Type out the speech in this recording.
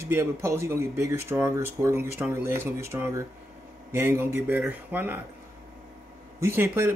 Be able to post. He gonna get bigger, stronger. His core gonna get stronger. Legs gonna get stronger. Game gonna get better. Why not? We can't play.